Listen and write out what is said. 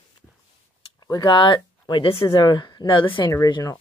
We got, wait, this is a, no, this ain't original.